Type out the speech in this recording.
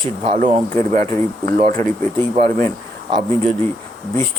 ভালো অঙ্কের লটারি পেতেই পারবেন। আপনি যদি বৃশ্চিক।